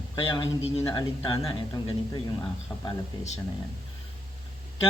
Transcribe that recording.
Kaya nga hindi nyo na alintana itong ganito yung ACAP alopecia na yan.